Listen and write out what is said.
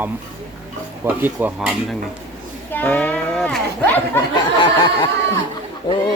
ม ขั่วพริกขั่วหอมทางนี้ เออ โอ้